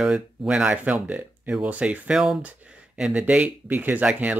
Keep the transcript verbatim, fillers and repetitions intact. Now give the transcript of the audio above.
When I filmed it. It will say filmed and the date because I can.